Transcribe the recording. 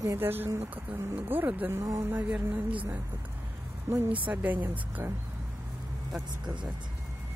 Даже, ну, как города, но, наверное, не знаю как. Но не Собянинская, так сказать.